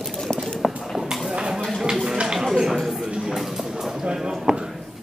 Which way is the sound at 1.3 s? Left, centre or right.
Right.